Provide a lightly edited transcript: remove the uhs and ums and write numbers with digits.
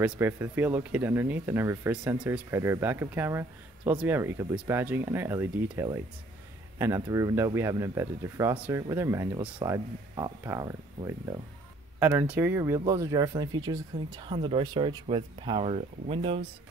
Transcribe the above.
Spare for the fuel located underneath, and our reverse sensors, Predator backup camera, as well as we have our EcoBoost badging and our LED taillights. And at the rear window, we have an embedded defroster with our manual slide power window. At our interior, we have loads of driver-friendly features, including tons of door storage with power windows.